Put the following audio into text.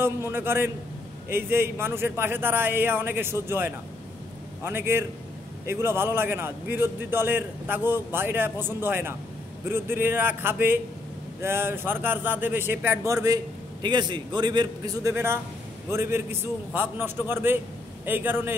মনে করেন এই যে মানুষের পাশে তারা, এই অনেকের সহ্য হয় না, অনেকের এগুলো ভালো লাগে না, বিরোধী দলের তাকেও এটা পছন্দ হয় না। বিরোধীরা খাবে, সরকার যা দেবে সে পেট ভরবে, ঠিক আছে, গরিবের কিছু দেবে না, গরিবের কিছু হক নষ্ট করবে, এই কারণে।